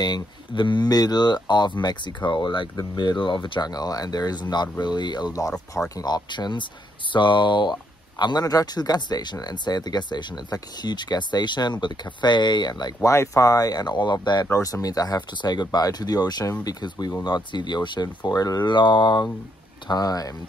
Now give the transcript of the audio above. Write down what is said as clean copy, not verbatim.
The middle of Mexico, like the middle of a jungle, and there is not really a lot of parking options. So I'm gonna drive to the gas station and stay at the gas station. It's like a huge gas station with a cafe and like Wi-Fi and all of that. It also means I have to say goodbye to the ocean because we will not see the ocean for a long time.